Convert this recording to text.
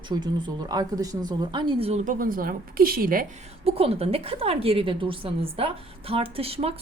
Çocuğunuz olur, arkadaşınız olur, anneniz olur, babanız olur ama bu kişiyle bu konuda ne kadar geride dursanız da tartışmak.